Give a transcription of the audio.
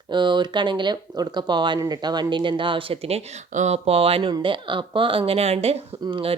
ഓർക്കാണെങ്കിൽ ഒടുക്ക പോകാനുണ്ട് കേട്ടോ, വണ്ടീന്റെ എന്തോ ആവശ്യത്തിന് പോകാനുണ്ട്. അപ്പോൾ അങ്ങനെ ആണ്ട്.